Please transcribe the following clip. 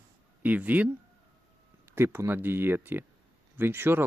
І він, типу, на дієті, він вчора.